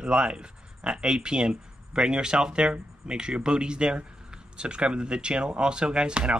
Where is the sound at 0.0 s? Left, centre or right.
Centre.